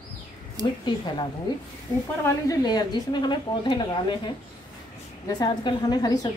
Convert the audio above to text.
मिट्टी फैला दूंगी। ऊपर वाली जो लेयर जिसमें हमें पौधे लगाने हैं, जैसे आजकल हमें हरी सब्जी।